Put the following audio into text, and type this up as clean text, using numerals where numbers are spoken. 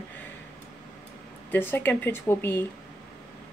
The second pitch will be.